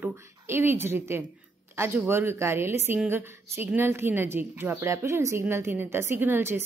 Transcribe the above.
એવી જ રીતે આ જો વર્ગ કાર્ય એટલે સિગ્નલથી નજીક, જો આપણે આપ્યું છે ને સિગ્નલથી નજીક, સિગ્નલ છે.